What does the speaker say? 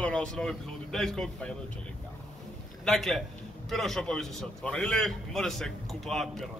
Ponovno u novu epizodu Dejskog pa jednog čovjeka. Dakle, piro shopovi su se otvorili, može se kupovati piro.